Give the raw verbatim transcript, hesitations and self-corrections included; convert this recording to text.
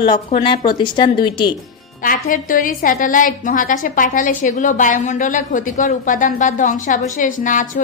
লক্ষ্য নেয় প্রতিষ্ঠান দুইটি। কাঠের তৈরি স্যাটেলাইট মহাকাশে পাঠালে সেগুলো বায়ুমণ্ডলে ক্ষতিকর উপাদান বা ধ্বংসাবশেষ না।